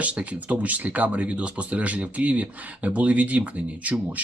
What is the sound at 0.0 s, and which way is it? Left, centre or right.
Speech, right.